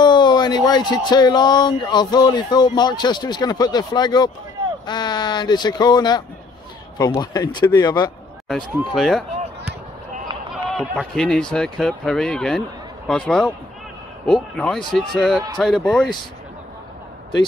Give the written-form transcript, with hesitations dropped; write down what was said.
Oh, and he waited too long. I thought he thought Mark Chester was going to put the flag up, and it's a corner from one end to the other. Guys can clear. Put back in is Kurt Perry again. Boswell. Oh, nice. It's Taylor Boyce.